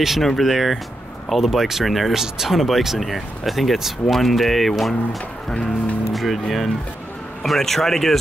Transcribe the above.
Over there, all the bikes are in there. There's a ton of bikes in here. I think it's one day, 100 yen. I'm gonna try to get as